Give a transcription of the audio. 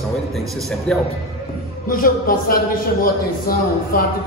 Ele tem que ser sempre alto. No jogo passado me chamou a atenção o fato